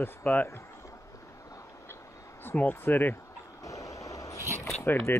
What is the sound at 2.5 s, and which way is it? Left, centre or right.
Speech, left.